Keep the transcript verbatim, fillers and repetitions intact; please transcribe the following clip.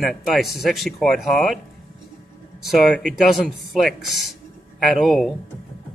That base is actually quite hard, so it doesn't flex at all.